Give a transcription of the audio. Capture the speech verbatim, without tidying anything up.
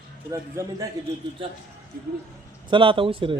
तुला जमीन दाखवतो तू, चल इकडे. चला आता उशीर आहे.